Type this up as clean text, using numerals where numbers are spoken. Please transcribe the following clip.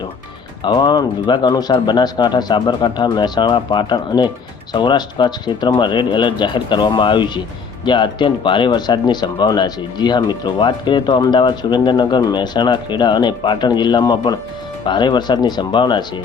હવામાન વિભાગ અનુસાર બનાસકાંઠા, સાબરકાંઠા, મહેસાણા, પાટણ અને સૌરાષ્ટ્ર કચ્છ ક્ષેત્રમાં રેડ એલર્ટ જાહેર કરવામાં આવ્યું છે, જ્યાં અત્યંત ભારે વરસાદની સંભાવના છે. જી હા મિત્રો, વાત કરીએ તો અમદાવાદ, સુરેન્દ્રનગર, મહેસાણા, ખેડા અને પાટણ જિલ્લામાં પણ ભારે વરસાદની સંભાવના છે.